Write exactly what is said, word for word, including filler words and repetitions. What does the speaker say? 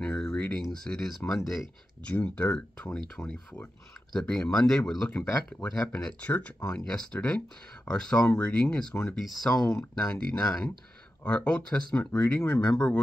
Readings. It is Monday, June third, twenty twenty-four. With that being Monday, we're looking back at what happened at church on yesterday. Our Psalm reading is going to be Psalm ninety-nine. Our Old Testament reading, remember, we're